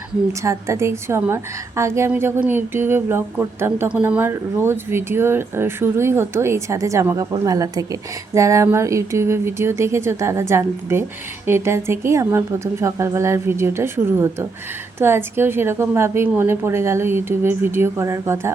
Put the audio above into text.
ছাদটা দেখছো আমার, আগে আমি যখন ইউটিউবে ব্লগ করতাম তখন আমার রোজ ভিডিও শুরুই হতো এই ছাদে জামা কাপড় মেলা থেকে। যারা আমার ইউটিউবে ভিডিও দেখেছো তারা জানবে এটা থেকেই আমার প্রথম সকালবেলার ভিডিওটা শুরু হতো। তো আজকেও সেরকমভাবেই মনে পড়ে গেল ইউটিউবে ভিডিও করার কথা।